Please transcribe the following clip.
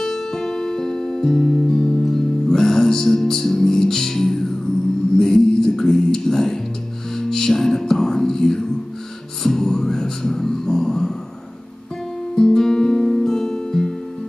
Rise up to meet you, may the great light shine upon you forevermore.